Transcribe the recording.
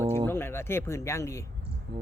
ถิ่มลงนั่นก็เทพื้นอย่างดี โอ